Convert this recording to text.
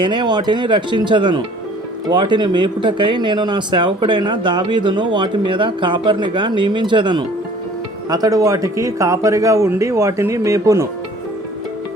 నేనే వాటిని రక్షించెదను. వాటిని మేపుటకై నేను నా సేవకుడైన దావీదును వాటి మీద కాపరినిగా నియమించెదను. అతడు వాటికి కాపరిగా ఉండి వాటిని మేపును.